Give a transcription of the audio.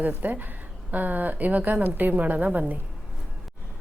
ಆಗುತ್ತೆ. ಇವಾಗ ನಮ್ಮ ಟೀ ಮಾಡೋಣ ಬನ್ನಿ.